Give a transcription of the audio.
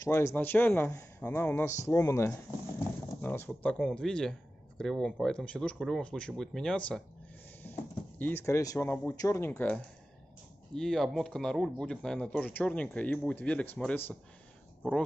Шла изначально, она у нас сломанная. У нас вот в таком вот виде, в кривом, поэтому сидушка в любом случае будет меняться. И, скорее всего, она будет черненькая. И обмотка на руль будет, наверное, тоже черненькая. И будет велик смотреться просто.